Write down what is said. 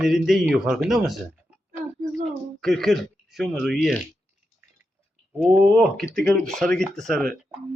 Elinden yiyor, farkında mısın? Ha, hızlı ol. Kır kır. Bir şey olmaz, o yer. Oo gitti kır, sarı gitti sarı.